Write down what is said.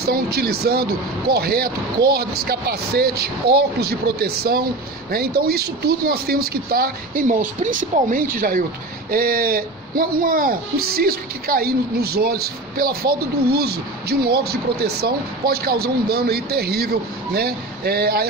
Estão utilizando correto cordas, capacete, óculos de proteção, né? Então isso tudo nós temos que estar em mãos, principalmente, Jailton, um cisco que cair nos olhos pela falta do uso de um óculos de proteção pode causar um dano aí terrível, né? A